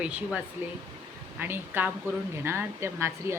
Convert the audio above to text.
पैसे वाचले आणि काम करून घेणार त्या नाचरी.